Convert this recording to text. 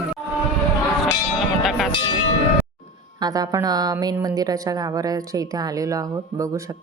स्टार्टिंगला मोठा कासव आहे. आता आपण मेन मंदिराच्या गाभाऱ्याच्या इथे आलेलो आहोत. बघू शकता.